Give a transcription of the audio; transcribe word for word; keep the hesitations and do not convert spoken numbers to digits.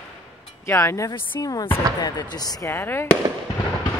Yeah, I never seen ones like that that just scatter.